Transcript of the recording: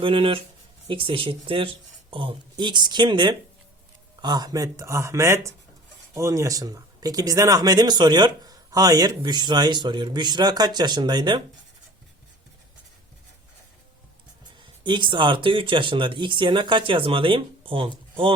Bölünür. X eşittir 10. X kimdi? Ahmet. Ahmet 10 yaşında. Peki bizden Ahmet'i mi soruyor? Hayır, Büşra'yı soruyor. Büşra kaç yaşındaydı? X artı 3 yaşındaydı. X yerine kaç yazmalıyım? 10. 10.